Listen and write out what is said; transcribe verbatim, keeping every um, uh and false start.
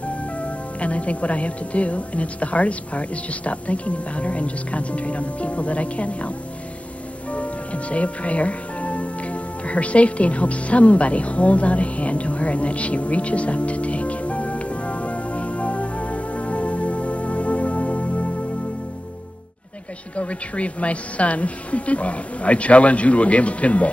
And I think what I have to do, and it's the hardest part, is just stop thinking about her and just concentrate on the people that I can help. And say a prayer for her safety and hope somebody holds out a hand to her and that she reaches up to take it. I think I should go retrieve my son. Wow. I challenge you to a game of pinball.